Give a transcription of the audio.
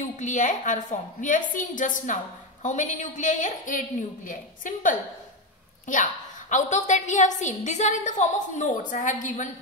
Nuclei are formed. We have seen just now. How many nuclei here? 8 nuclei. Simple. Yeah. Out of that we have seen, these are in the form of notes I have given.